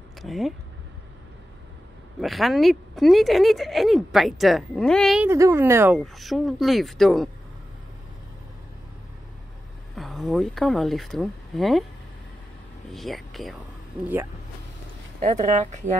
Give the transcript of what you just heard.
Hè? We gaan niet en niet en niet bijten. Nee, dat doen we nou. Zo lief doen. Oh, je kan wel lief doen, hè? Ja, kerel. Ja. Het raak, ja.